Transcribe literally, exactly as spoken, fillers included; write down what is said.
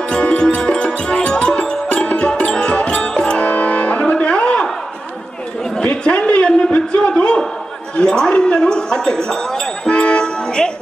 ಹನುಮಂತ, ಬಿಚಂಡಿಯನ್ನು ಬಿಚ್ಚುವುದು ಯಾರಿಂದಲೂ ಸಾಧ್ಯವಿಲ್ಲ.